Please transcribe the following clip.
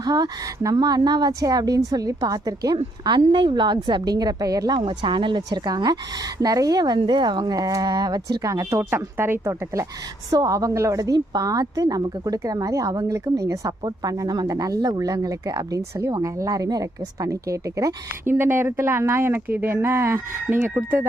ஆஹா நம்ம அண்ணாவாச்சே அப்படின்னு சொல்லி பார்த்துருக்கேன். அன்னை விலாக்ஸ் அப்படிங்கிற பெயரில் அவங்க சேனல் வச்சுருக்காங்க. நிறைய வந்து அவங்க வச்சுருக்காங்க தோட்டம், தரை தோட்டத்தில். ஸோ அவங்களோடதையும் பார்த்து நமக்கு கொடுக்குற மாதிரி அவங்களுக்கும் நீங்கள் சப்போர்ட் பண்ணணும் அந்த நல்ல உள்ளங்களுக்கு அப்படின்னு சொல்லி உங்க எல்லாரையுமே ரெக்வஸ்ட் பண்ணி கேட்டுக்கிறேன். இந்த நேரத்தில் அண்ணா எனக்கு இது என்ன நீங்கள் கொடுத்தது.